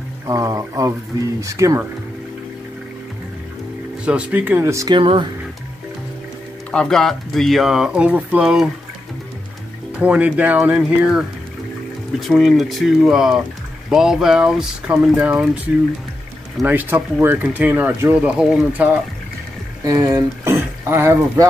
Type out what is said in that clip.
of the skimmer. So speaking of the skimmer, I've got the overflow pointed down in here between the two ball valves coming down to a nice Tupperware container. I drilled a hole in the top, and I have a